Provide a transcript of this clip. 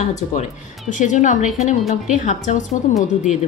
সাহায্য করে। তো সেজন্য আমরা এখানে মোটামুটি হাফ চামচ মতো মধু দিয়ে দেব।